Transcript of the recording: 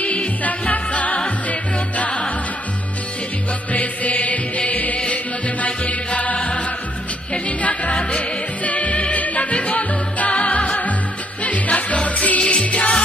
Risa de brota, cívicos presentes no te va a llegar, que niña agradece la voluntad, de la tortilla.